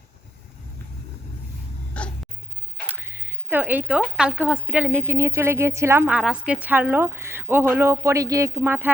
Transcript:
তো এই তো কালকে হসপিটালে মেয়েকে নিয়ে চলে গিয়েছিলাম, আর আজকে ছাড়লো। ও হলো পরে গিয়ে একটু মাথায়।